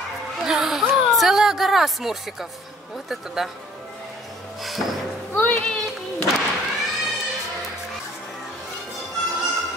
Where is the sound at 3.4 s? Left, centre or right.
Centre.